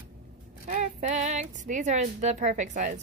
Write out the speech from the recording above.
Perfect. These are the perfect size.